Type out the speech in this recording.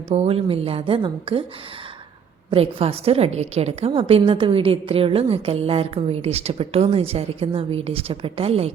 പോലുമില്ലാതെ നമുക്ക് ബ്രേക്ക്ഫാസ്റ്റ് റെഡിയാക്കി എടുക്കാം. അപ്പോൾ ഇന്നത്തെ വീഡിയോ ഇത്രയേ ഉള്ളൂ. നിങ്ങൾക്ക് എല്ലാവർക്കും വീഡിയോ ഇഷ്ടപ്പെട്ടു എന്ന് വിചാരിക്കുന്നു. വീഡിയോ ഇഷ്ടപ്പെട്ടാൽ ലൈക്ക്